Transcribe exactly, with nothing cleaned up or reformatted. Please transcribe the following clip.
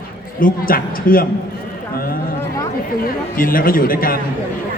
ลูกจักรเชื่อมอ่า กินแล้วก็อยู่ด้วยกัน